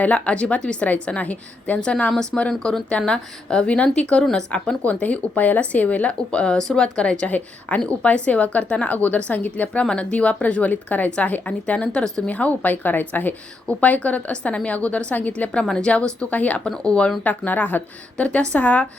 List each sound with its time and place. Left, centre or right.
0.0 s speech: left
2.5 s speech: centre
12.0 s speech: centre
12.3 s speech: left
16.6 s speech: centre
17.2 s speech: left